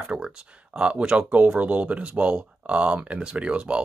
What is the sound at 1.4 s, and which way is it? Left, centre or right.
Speech, right.